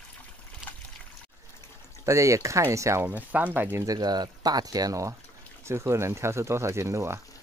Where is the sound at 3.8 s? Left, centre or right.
Right.